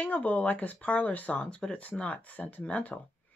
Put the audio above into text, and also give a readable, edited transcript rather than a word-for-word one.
Singable like his parlor songs, but it's not sentimental.